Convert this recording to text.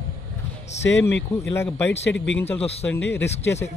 Same మీకు ఇలాగ బయట సైడ్కి బిగించాల్సి వస్తుందండి. రిస్క్ చేసే.